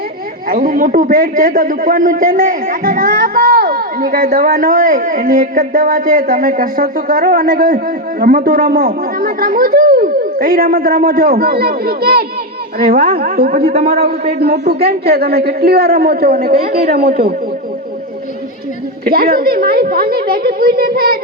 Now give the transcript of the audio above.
આવડું મોટું પેટ છે તો દુખવાનું છે ને. આ તો દવા આપો. એની કઈ દવા ન હોય, એની એક જ દવા છે. તમે કસરત કરો અને કઈ રમતો રમો. હું રમત રમું છું. કઈ રમત રમો છો? ક્રિકેટ. અરે વાહ, તો પછી તમારું આવડું પેટ મોટું કેમ છે? તમે કેટલી વાર રમો છો અને કઈ કઈ રમો છો? કેટલી વાર? જ્યાં સુધી મારી ફોનની બેટરી પૂરી ન થાય.